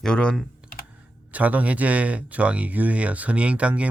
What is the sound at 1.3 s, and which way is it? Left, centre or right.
Speech, right.